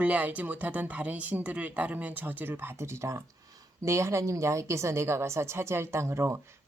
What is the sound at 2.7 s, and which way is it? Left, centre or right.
A woman's voice, right.